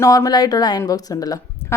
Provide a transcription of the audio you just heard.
നോർമലായിട്ടുള്ള iron box ഉണ്ടല്ലോ.